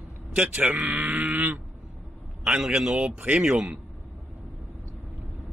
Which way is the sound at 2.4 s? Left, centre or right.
Centre.